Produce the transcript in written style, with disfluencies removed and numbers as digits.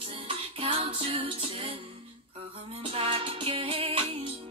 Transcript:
Count to 10, coming back again.